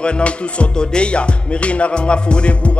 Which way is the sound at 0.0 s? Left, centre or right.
Left.